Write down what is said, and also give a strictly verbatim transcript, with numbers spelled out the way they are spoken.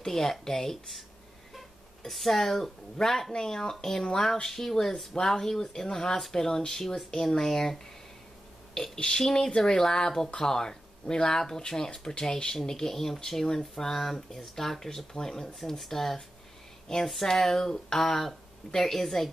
The updates. So right now, and while she was, while he was in the hospital and she was in there, she needs a reliable car, reliable transportation to get him to and from his doctor's appointments and stuff. And so uh, there is a